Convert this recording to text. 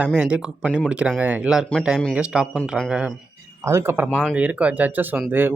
Damayanti cook பண்ணி முடிக்கிறாங்க. எல்லாருக்குமே டைமிங்கை ஸ்டாப் பண்ணுறாங்க. அதுக்கப்புறமா அங்கே இருக்க ஜட்ஜஸ் வந்து.